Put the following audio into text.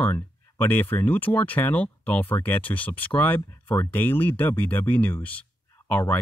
But if you're new to our channel, don't forget to subscribe for daily WWE news. Alright.